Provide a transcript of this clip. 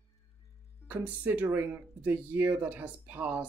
Considering the year that has passed.